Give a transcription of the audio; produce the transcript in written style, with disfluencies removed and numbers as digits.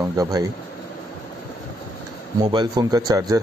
जाऊँगा भाई। Mobile phone का चार्जर।